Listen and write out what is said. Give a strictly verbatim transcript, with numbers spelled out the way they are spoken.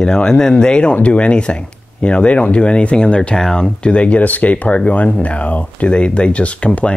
You know, and then they don't do anything. You know, they don't do anything in their town. Do they get a skate park going? No. Do they, they just complain.